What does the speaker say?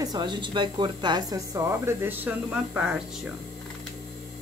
Pessoal, a gente vai cortar essa sobra deixando uma parte, ó.